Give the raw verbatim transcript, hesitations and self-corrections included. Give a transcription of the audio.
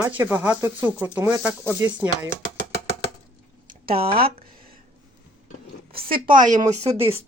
Наче багато цукру, тому я так об'ясняю. Так. Всипаємо сюди.